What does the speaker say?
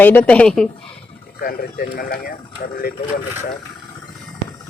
Kay Duteng. 610 man lang yan. Parang lito, 1 hectare.